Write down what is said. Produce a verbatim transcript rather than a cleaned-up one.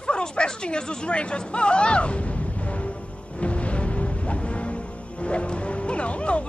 Foram os pestinhas dos Rangers. Ah! Não, não.